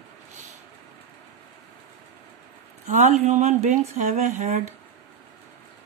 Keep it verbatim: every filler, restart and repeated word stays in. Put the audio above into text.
All human beings have a head.